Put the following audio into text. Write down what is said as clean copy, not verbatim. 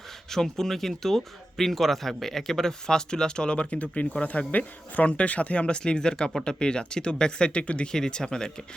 সম্পূর্ণ কিন্তু প্রিন্ট করা থাকবে, একেবারে first to last all over কিন্তু প্রিন্ট করা থাকবে। ফ্রন্টের সাথে আমরা স্লিভসের কাপড়টা পেয়ে যাচ্ছি। তো ব্যাক সাইডটা একটু দেখিয়ে দিচ্ছি আপনাদেরকে।